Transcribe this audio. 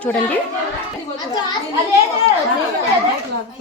చూడండి.